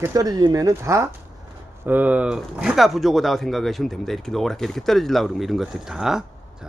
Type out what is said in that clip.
이렇게 떨어지면은 다 해가 부족하다고 생각하시면 됩니다. 이렇게 노랗게 이렇게 떨어지려고 그러면 이런 것들이 다. 자.